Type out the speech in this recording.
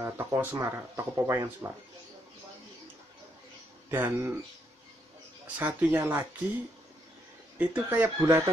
Tokoh Semar, tokoh pewayangan Semar. Dan satunya lagi itu kayak bulatan.